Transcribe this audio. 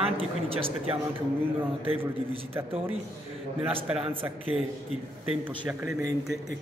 Quindi ci aspettiamo anche un numero notevole di visitatori, nella speranza che il tempo sia clemente e